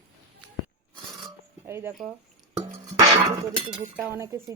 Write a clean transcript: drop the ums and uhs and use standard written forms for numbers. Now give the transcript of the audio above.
এই দেখো করেছি ভুট্টা, অনেকে।